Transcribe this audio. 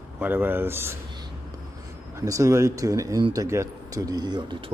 Whatever else. And this is where you turn in to get to the auditorium.